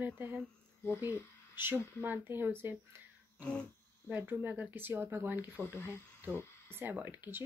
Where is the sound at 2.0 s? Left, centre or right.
Right.